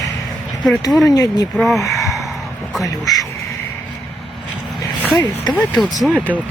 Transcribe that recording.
Перетворення Дніпра у калюжу. Хай, давайте, от знаєте, от.